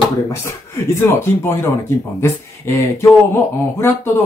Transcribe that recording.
遅れました。いつも金本広場の金本です。今日もフラット動